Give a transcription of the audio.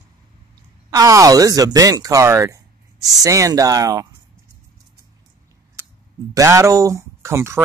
Oh, this is a bent card. Sandile. Battle Compressor.